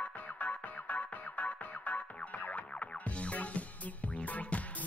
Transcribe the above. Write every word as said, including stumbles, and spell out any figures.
(no speech)